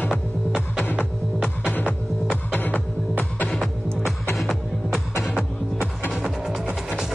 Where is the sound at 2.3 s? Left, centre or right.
Left.